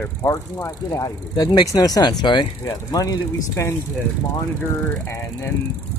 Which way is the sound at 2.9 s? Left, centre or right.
Left.